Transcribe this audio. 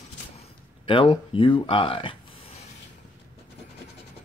L-U-I.